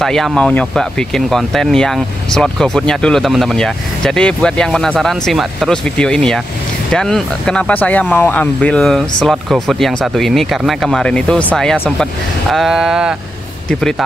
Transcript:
Saya mau nyoba bikin konten yang slot GoFoodnya dulu teman-teman ya. Jadi buat yang penasaran simak terus video ini ya. Dan kenapa saya mau ambil slot GoFood yang satu ini, karena kemarin itu saya sempat diberitahu.